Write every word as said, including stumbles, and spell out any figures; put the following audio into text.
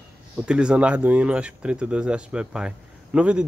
Utilizando Arduino E S P trinta e dois Raspberry Pi. No vídeo